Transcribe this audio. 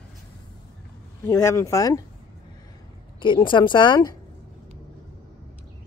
You having fun? Getting some sun?